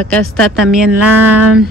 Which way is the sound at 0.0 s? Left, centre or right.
Centre.